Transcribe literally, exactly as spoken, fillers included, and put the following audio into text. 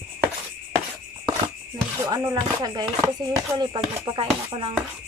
Medyo ano lang siya guys. Kasi usually pag nagpakain ako ng